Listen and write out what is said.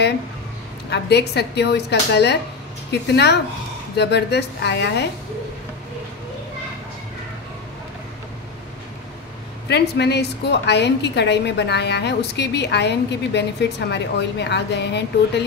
आप देख सकते हो इसका कलर कितना ज़बरदस्त आया है। फ्रेंड्स, मैंने इसको आयरन की कढ़ाई में बनाया है, उसके भी आयरन के भी बेनिफिट्स हमारे ऑयल में आ गए हैं। टोटली।